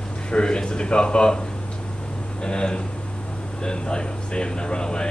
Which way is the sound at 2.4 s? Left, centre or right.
Left.